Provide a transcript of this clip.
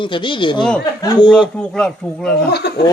แท้ดีเดี๋ยวนี้ เออ ถูกแล้ว ถูกแล้ว ถูกแล้วนะ โอ